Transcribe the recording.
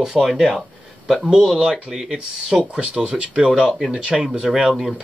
We'll find out. But more than likely it's salt crystals which build up in the chambers around the